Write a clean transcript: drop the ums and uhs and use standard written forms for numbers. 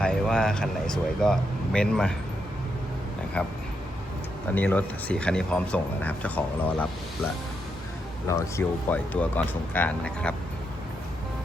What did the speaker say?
ครว่าคันไหนสวยก็เม้นต์มานะครับ ตอนนี้รถสี่คันนี้พร้อมส่งแล้วนะครับ เจ้าของรอรับละ รอคิวปล่อยตัวก่อนสงกรานต์นะครับ